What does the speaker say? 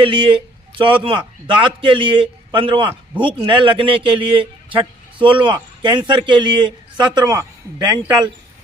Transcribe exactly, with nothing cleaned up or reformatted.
लिए, चौदहवां दांत के लिए, पंद्रहवां भूख न लगने के लिए, छठ सोलहवां कैंसर के लिए, सत्रहवां डेंटल।